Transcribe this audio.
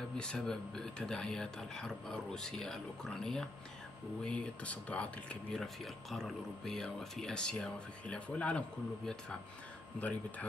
بسبب تداعيات الحرب الروسية الأوكرانية والتصدعات الكبيرة في القارة الأوروبية وفي آسيا وفي خلافه، والعالم كله بيدفع ضريبة.